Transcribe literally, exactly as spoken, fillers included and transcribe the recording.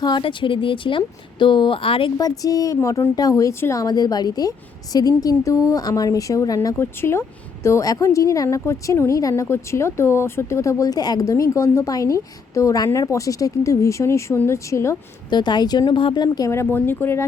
খাওয়াটা ছেড়ে দিয়েছিলাম। তো আরেকবার যে মটনটা হয়েছিল আমাদের বাড়িতে, সেদিন কিন্তু আমার মেসোবাবু রান্না করছিল। তো এখন যিনি রান্না করছেন উনিই রান্না করছিল। তো সত্যি কথা বলতে একদমই গন্ধ পাইনি। তো রান্নার প্রসেসটা কিন্তু ভীষণই সুন্দর ছিল। তো তাই জন্য ভাবলাম ক্যামেরা বন্দি করে রাখি।